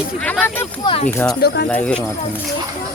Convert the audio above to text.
দীঘা লাইভের মাধ্যমে।